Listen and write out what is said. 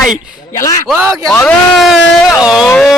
गेला. अरे ओ.